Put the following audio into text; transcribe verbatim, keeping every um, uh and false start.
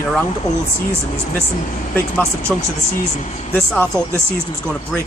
Around all season. He's missing big, massive chunks of the season. This, I thought this season was going to break.